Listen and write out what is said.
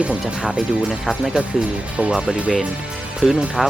ที่ผมจะพาไปดูนะครับนั่นก็คือตัวบริเวณพื้นรองเท้า